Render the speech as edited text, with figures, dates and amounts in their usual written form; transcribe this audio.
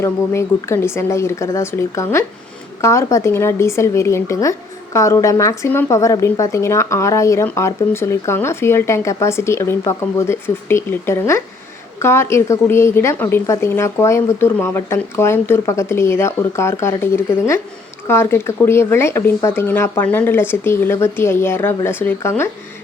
ரொம்பவுமே குட் கண்டிஷனில் இருக்கிறதா சொல்லியிருக்காங்க. கார் பார்த்தீங்கன்னா டீசல் வேரியண்ட்டுங்க. காரோட மேக்ஸிமம் பவர் அப்படின்னு பார்த்தீங்கன்னா 6000 RPM சொல்லியிருக்காங்க. Fuel tank capacity அப்படின்னு பார்க்கும்போது 50 லிட்டருங்க. கார் இருக்கக்கூடிய இடம் அப்படின்னு பார்த்தீங்கன்னா கோயம்புத்தூர் மாவட்டம், கோயம்புத்தூர் பக்கத்துலேயே தான் ஒரு கார் காரட்டை இருக்குதுங்க. கார் கேட்கக்கூடிய விலை அப்படின்னு பார்த்தீங்கன்னா 12,75,000 ரூபா விலை சொல்லியிருக்காங்க.